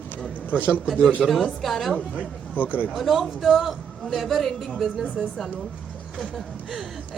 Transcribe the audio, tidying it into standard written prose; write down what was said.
Prashanth, కొద్దిగా జరుగు. నమస్కారం. Okay, right. One of the never ending businesses salon.